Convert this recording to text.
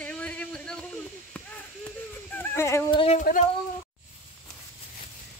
Em ơi, em ở đâu? Em ơi, em ở đâu?